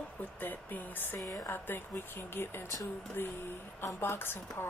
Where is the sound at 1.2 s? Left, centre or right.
Left.